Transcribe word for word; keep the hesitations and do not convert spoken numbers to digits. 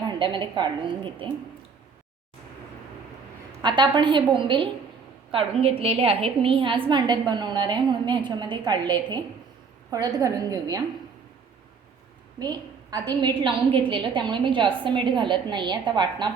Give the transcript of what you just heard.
भांड्यामध्ये काढून घेते. आता आपण हे बोंबील काढून घेतलेले आहेत. मी ह्याच भांड्यात बनवणार आहे म्हणून मी ह्याच्यामध्ये काढले. इथे हळद घालून घेऊया. मी आधी मीठ लावून घेतलेलं, त्यामुळे मी जास्त मीठ घालत नाही आहे. आता वाटणा.